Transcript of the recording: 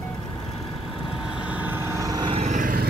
(no speech)